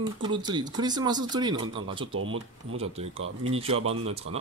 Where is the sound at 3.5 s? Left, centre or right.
Centre.